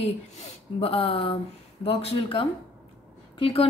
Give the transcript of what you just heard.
Box will come. Click on.